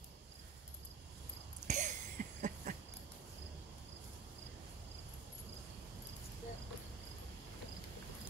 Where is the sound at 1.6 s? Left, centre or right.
Right.